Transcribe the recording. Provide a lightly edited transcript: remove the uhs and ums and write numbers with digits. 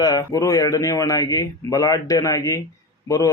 ಗುರು ಎರಡನೇವನಾಗಿ ಬಲಾಢ್ಯನಾಗಿ ಬರುವ.